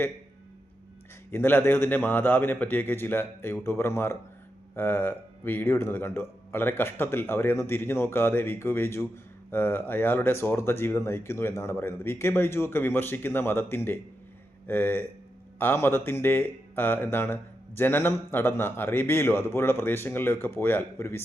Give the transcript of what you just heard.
ഇന്നലെ അദ്ദേഹത്തിന്റെ മാതാവിനെ പറ്റിയൊക്കെ ചില യൂട്യൂബർമാർ വീഡിയോ ഇടുന്നത് കണ്ടു. വളരെ കഷ്ടത്തിൽ അവരെ ഒന്നും തിരിഞ്ഞു നോക്കാതെ VK Baiju അയാളുടെ സ്വാർത്ഥ ജീവിതം നയിക്കുന്നു എന്നാണ് പറയുന്നത്. VK Baiju ഒക്കെ വിമർശിക്കുന്ന മതത്തിന്റെ ആ മതത്തിന്റെ എന്താണ് ജനനം നടന്ന അറേബ്യയിലോ അതുപോലുള്ള പ്രദേശങ്ങളിലൊക്കെ പോയാൽ ഒരു